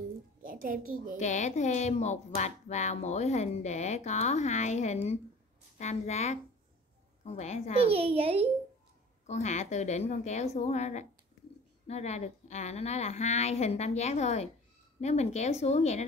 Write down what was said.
Kẻ thêm cái gì? Kẻ thêm một vạch vào mỗi hình để có hai hình tam giác. Con vẽ sao? Cái gì vậy? Con hạ từ đỉnh con kéo xuống nó ra được, à nó nói là hai hình tam giác thôi. Nếu mình kéo xuống vậy nó.